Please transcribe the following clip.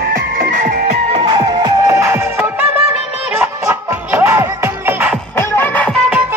పుట్టబావి నీరు పొంగి పారుతుంది.